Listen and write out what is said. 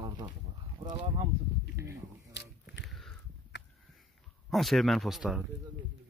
Buraların hamısı Hamısı erməni postlarıdır.